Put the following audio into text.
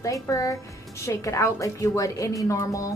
Diaper, shake it out like you would any normal.